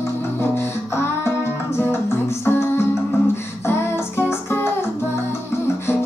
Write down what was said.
Until next time, let's kiss goodbye.